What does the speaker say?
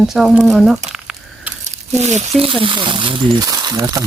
ซองมึงเอาเนาะ มีเอฟซีเพิ่นเห็น บ่ดี เดี๋ยวตั้ง